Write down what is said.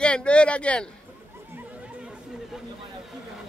Again, do it again.